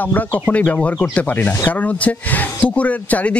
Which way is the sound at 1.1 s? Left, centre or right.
Left.